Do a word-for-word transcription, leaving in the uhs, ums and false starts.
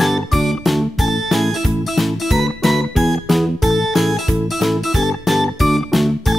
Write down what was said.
(no speech)